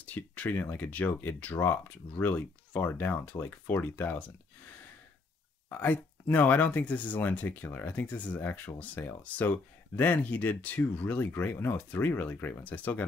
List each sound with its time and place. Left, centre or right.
0.0 s speech: left
5.7 s speech: left